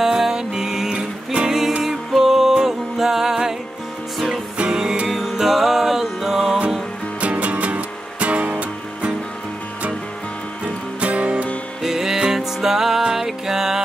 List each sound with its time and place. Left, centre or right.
0.0 s music: centre
0.9 s music: right
1.8 s music: centre
5.0 s music: centre
7.2 s music: right
10.6 s music: right
11.8 s music: centre